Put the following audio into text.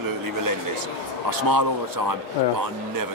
Absolutely relentless. I smile all the time, but I never